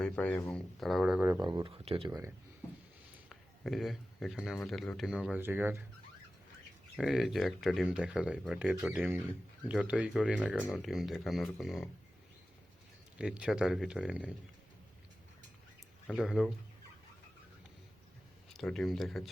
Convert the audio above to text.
পায় এবং তাড়াহুড়া করে বাবুর ক্ষতি হতে পারে। এই যে এখানে আমাদের লুটিনো বাজরিগার, এই যে একটা ডিম দেখা যায়, বাট এ তো ডিম যতই করি না কেন ডিম দেখানোর কোনো ইচ্ছা তার ভিতরে নেই। হ্যালো হ্যালো, তো ডিম দেখাচ্ছে।